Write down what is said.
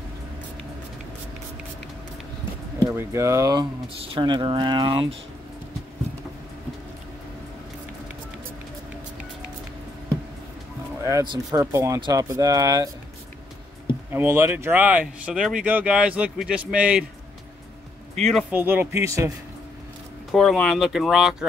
There we go. Let's turn it around. We'll add some purple on top of that. And we'll let it dry. So there we go, guys. Look, we just made a beautiful little piece of coralline looking rock.